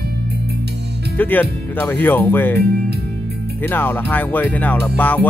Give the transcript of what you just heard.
Trước tiên chúng ta phải hiểu về thế nào là hai way, thế nào là ba way.